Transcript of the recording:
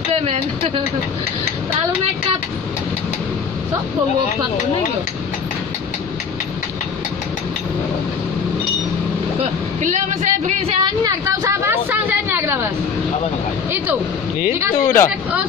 Men. Terlalu nekat. Sopo ngobak ngene yo. Gila Mas, saya beri saya anyar, tak usah pasang saya anyar lah, Mas. Apa nih? Itu. Itu dah. Oh,